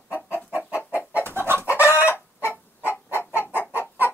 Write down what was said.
(no speech)